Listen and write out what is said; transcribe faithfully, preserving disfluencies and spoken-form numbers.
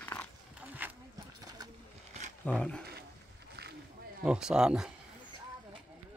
បាទអូស្អាតណាស់។